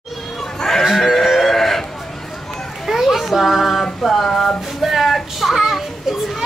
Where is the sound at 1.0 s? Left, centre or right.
Centre.